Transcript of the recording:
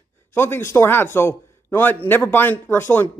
It's the only thing the store had, so you know what? Never buying Rust-Oleum.